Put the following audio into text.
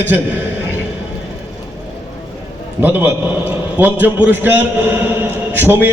ধন্যবাদ। পঞ্চম পুরস্কার সমীর।